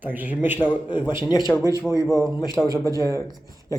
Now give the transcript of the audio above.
Także się myślał, właśnie nie chciał być, mówi, bo myślał, że będzie jak